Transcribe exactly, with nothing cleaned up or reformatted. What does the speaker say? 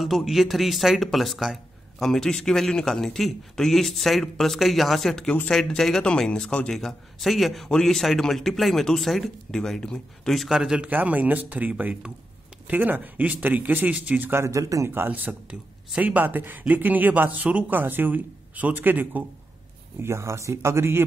दो, ये थ्री इस साइड प्लस का है, हमें तो इसकी वैल्यू निकालनी थी, तो ये इस साइड प्लस का यहां से हटके उस साइड जाएगा तो माइनस का हो जाएगा, सही है। और ये साइड मल्टीप्लाई में तो उस साइड डिवाइड में, तो इसका रिजल्ट क्या है, minus three by two, ठीक है ना। इस तरीके से इस चीज का रिजल्ट निकाल सकते हो, सही बात है। लेकिन ये बात शुरू कहां से हुई, सोच के देखो, यहां से। अगर ये।